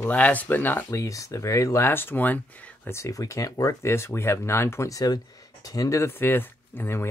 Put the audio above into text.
Last but not least, the very last one. Let's see if we can't work this. We have 9.7, 10 to the fifth, and then we